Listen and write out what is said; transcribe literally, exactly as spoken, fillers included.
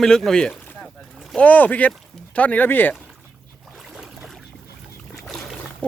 ไม่ลึกนะพี่ โอ้พี่เกตช่อนอีกแล้วพี่